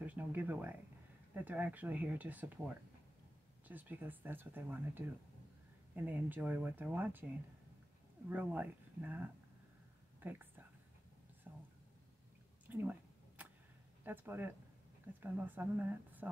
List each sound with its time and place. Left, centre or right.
0.0 s speech: centre
3.6 s speech: centre
8.3 s speech: centre
11.5 s whispering: centre
12.6 s a sound: centre
14.0 s speech: centre